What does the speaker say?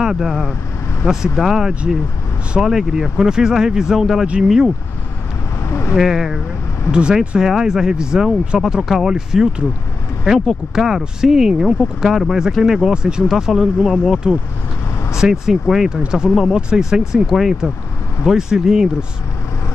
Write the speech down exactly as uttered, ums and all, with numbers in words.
Na cidade, só alegria. Quando eu fiz a revisão dela de mil, é, duzentos reais a revisão, só para trocar óleo e filtro. É um pouco caro? Sim, é um pouco caro, mas é aquele negócio, a gente não tá falando de uma moto cento e cinquenta, a gente tá falando de uma moto seiscentos e cinquenta, dois cilindros.